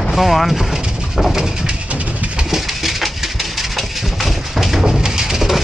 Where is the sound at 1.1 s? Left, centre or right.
Centre.